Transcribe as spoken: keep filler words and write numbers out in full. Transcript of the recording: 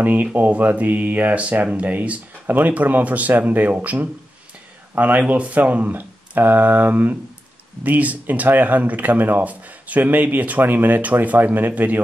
Over the uh, seven days. I've only put them on for a seven day auction, and I will film um, these entire hundred coming off. So it may be a twenty minute, twenty-five minute video.